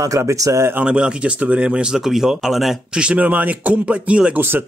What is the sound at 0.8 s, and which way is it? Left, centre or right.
Speech, centre.